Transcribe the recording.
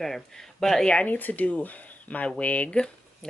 Better. But yeah, I need to do my wig.